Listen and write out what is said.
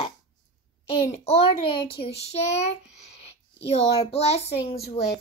In order to share your blessings with